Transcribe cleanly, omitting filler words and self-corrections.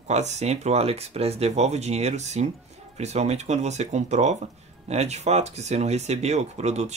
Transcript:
Quase sempre o AliExpress devolve o dinheiro, sim, principalmente quando você comprova, né, de fato que você não recebeu, que o produto